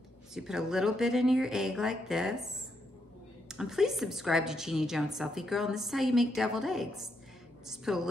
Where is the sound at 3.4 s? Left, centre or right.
Centre.